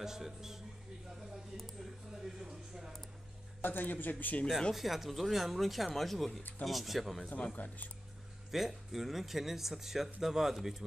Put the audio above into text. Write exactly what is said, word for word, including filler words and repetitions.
Kaç liradır? Zaten yapacak bir şeyimiz yok. Yani fiyatımız doğru, yani bunun kâr marjı bu. Tamam Hiçbir şey yapamayız. bunu. Tamam kardeşim. Ve ürünün kendi satış fiyatı da vardı büyük ihtimalle.